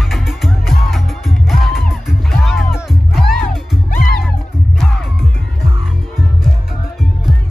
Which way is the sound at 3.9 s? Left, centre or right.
Left.